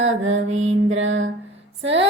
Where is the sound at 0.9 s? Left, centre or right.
Right.